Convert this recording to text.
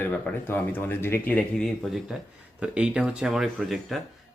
ব্যাপারে। তো আমি তোমাদের ডিরেক্টলি দেখিয়ে দিই প্রজেক্টটা। তো এইটা হচ্ছে আমার ওই প্রজেক্টটা।